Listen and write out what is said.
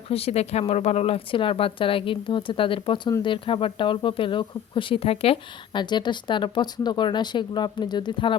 খুশি দেখে আমারও ভালো লাগছিল। আর বাচ্চারা কিন্তু হচ্ছে তাদের পছন্দের খাবারটা অল্প পেলেও খুব খুশি থাকে, আর যেটা তারা পছন্দ করে না সেগুলো আপনি যদি থালা